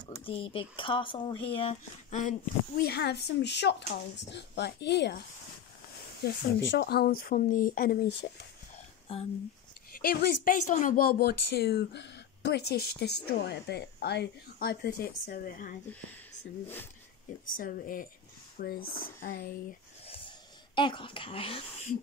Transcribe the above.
The big castle here, and we have some shot holes right here. Just some shot holes from the enemy ship. It was based on a World War II British destroyer, but I put it so it had some, so it was a aircraft carrier.